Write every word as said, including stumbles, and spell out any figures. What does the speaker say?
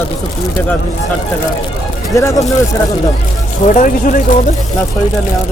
দুশো কুড়ি টাকা, দুশো ষাট টাকা, যেরকম নেবে সেরকম দাম। সোয়েটারে কিছু নেই তোমাদের? না, সোয়েটার নেই আমাদের।